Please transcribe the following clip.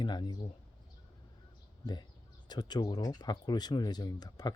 아니고, 네, 저쪽으로 밖으로 심을 예정입니다.